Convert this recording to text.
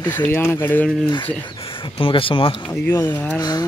சரியான கடுகடுன்னு இருந்துச்சு. ரொம்ப கஷ்டமா? ஐயோ, அது வேற.